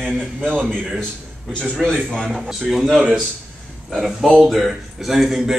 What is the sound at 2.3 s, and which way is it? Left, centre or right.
Speech, centre.